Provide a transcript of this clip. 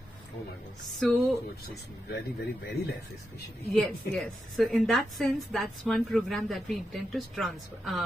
Oh my God. So it's very, very, very less, especially. Yes, yes. So in that sense, that's one program that we intend to transfer.